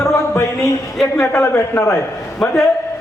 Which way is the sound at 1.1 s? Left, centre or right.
Left.